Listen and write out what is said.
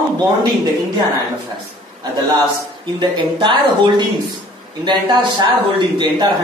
Bonding the India and IMF has. At the last, in the entire holdings, in the entire shareholding, the entire